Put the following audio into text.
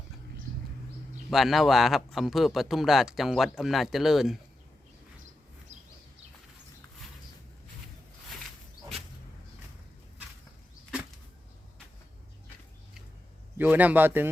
บ้านนาหวาครับอำเภอปทุมราชจังหวัดอำนาจเจริญ อยู่น้ำเบาตึง